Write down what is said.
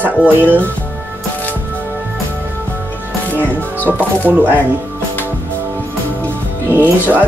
Sa oil. Ayan. So, pakukuluan. Okay. So,